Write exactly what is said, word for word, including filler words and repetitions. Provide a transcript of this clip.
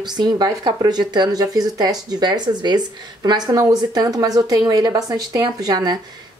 Sim, vai ficar projetando, já fiz o teste diversas vezes, por mais que eu não use tanto, mas eu tenho ele há bastante tempo já, né?